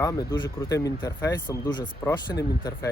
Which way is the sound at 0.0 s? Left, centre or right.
Centre.